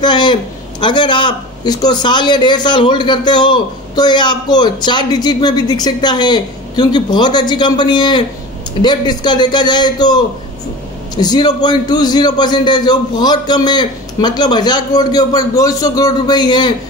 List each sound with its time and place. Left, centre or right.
0.0 s a man's voice: centre